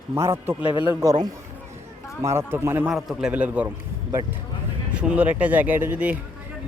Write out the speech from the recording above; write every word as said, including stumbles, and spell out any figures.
মারাত্মক লেভেলের গরম, মারাত্মক মানে মারাত্মক লেভেলের গরম, বাট সুন্দর একটা জায়গা। এটা যদি।